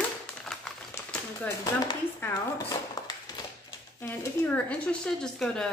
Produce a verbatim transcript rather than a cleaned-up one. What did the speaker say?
I'm gonna go ahead and dump these out. And if you are interested, just go to